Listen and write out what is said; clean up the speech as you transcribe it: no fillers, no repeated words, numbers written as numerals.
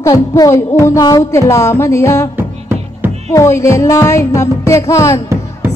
Kan Pawi unau te lam a ni a, Pawi leh Lai hnam te khan.